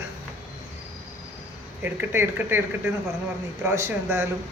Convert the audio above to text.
എടുക്കട്ടെ എടുക്കട്ടെ എടുക്കട്ടെ എന്ന് പറഞ്ഞ് പറഞ്ഞ് ഇപ്രാവശ്യം എന്തായാലും.